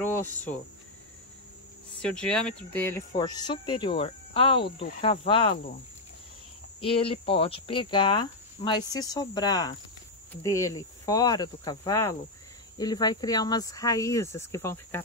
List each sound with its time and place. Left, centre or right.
0.0 s cricket: centre
2.0 s speech: centre
6.8 s speech: centre